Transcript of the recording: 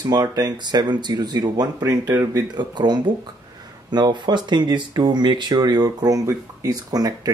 Smartank 7001 printer with a Chromebook. Now first thing is to make sure your Chromebook is connected.